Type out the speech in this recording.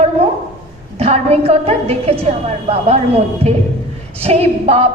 ধর্ম ধার্মিকতা দেখেছে আমার বাবার মধ্যে। সেই বাবা।